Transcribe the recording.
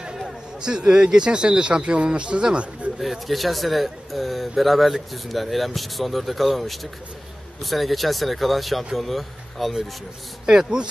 Siz geçen sene de şampiyon olmuştunuz değil mi? Evet, geçen sene beraberlik yüzünden elenmiştik. Son dörde kalamamıştık. Bu sene geçen sene kalan şampiyonluğu almayı düşünüyoruz. Evet, bu